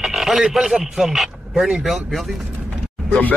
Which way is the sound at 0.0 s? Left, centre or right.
Centre.